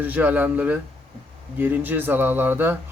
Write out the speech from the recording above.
Alarmları gelince zalalarda.